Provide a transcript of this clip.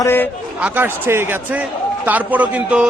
আকাশ ছেয়ে গেছে, তারপরও কিন্তু।